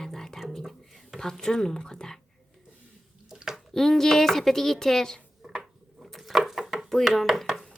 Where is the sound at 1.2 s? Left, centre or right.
Centre.